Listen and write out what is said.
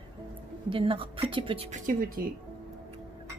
で、なんかプチプチプチプチ。